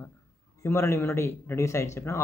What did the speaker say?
Humoral immunity reduce ஆயிடுச்சு அப்படின்னா.